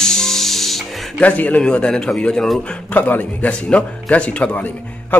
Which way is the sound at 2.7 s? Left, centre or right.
Centre.